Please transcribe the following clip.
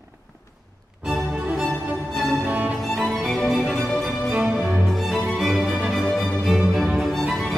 (no speech)